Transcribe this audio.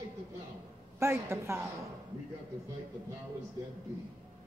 Fight the power. Fight the power. We got to fight the powers that be.